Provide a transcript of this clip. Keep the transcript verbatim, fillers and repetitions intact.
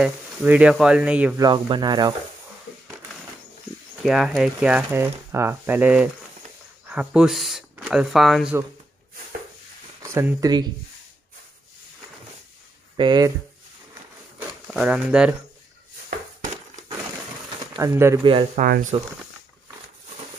Video call नहीं, ये vlog बना रहा हूँ। क्या है क्या है, हाँ पहले हापुस, अल्फांसो, संतरी, पेड़ और अंदर अंदर भी अल्फांसो।